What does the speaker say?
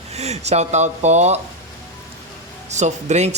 Shout out po. Soft drinks.